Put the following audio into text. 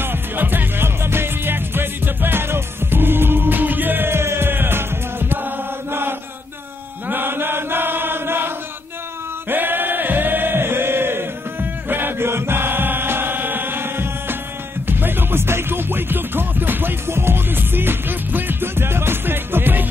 Attack of the maniacs ready to battle. Ooh, yeah. Na, na, na, na, na. Hey, hey, hey. Grab your knife. Make no mistake, awake to contemplate. We're on the scene and plant to devastate the fake.